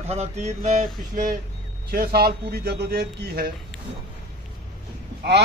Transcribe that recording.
थाना तीर ने पिछले 6 साल पूरी जदोजहद की है।